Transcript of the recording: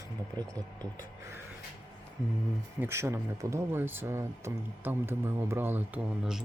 Наприклад, тут. Якщо нам не подобається там, де ми обрали, то